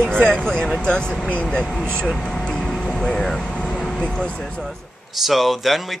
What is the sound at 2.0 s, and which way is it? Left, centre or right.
Vehicle, centre.